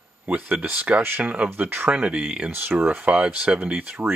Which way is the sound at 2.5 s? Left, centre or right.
Right.